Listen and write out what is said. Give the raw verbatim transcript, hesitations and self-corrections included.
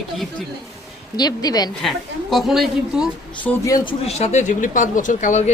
Gift দিব। Gift দিবেন? হ্যাঁ, কখনোই কিন্তু সৌদিয়ান চুড়ির সাথে যেগুলি পাঁচ বছর কালার।